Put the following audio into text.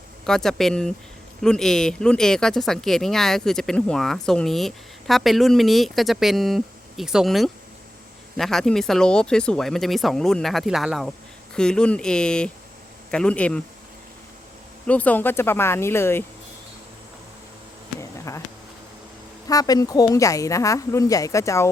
ก็จะเป็นรุ่น A รุ่น A ก็จะสังเกตง่ายๆก็คือจะเป็นหัวทรงนี้ ถ้าเป็นรุ่นมินิก็จะเป็นอีกทรงนึง นะคะ ที่มี slope สวยๆ มันจะมี 2 รุ่นนะคะ ที่ร้านเรา คือรุ่น A กับรุ่น M รูปทรงก็จะประมาณนี้เลย เนี่ยนะคะ ถ้าเป็นโครงใหญ่นะคะ รุ่นใหญ่ก็จะเอา